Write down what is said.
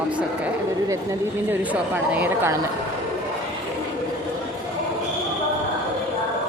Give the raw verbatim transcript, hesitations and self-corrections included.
ഷോപ്സൊക്കെ. ഇതൊരു രത്നദീപിന്റെ ഒരു ഷോപ്പാണ് നേരെ കാണുന്നത്.